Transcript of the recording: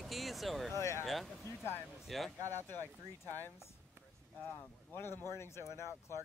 Or? Oh yeah, a few times. Yeah? I got out there like 3 times. One of the mornings I went out, Clark